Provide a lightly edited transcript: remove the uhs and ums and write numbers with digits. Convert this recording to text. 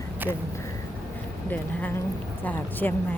เดินทางจากเชียงใหม่